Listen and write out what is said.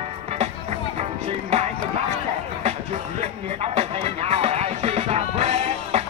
She mighty, mighty, just letting it all hang out. And she's a brick.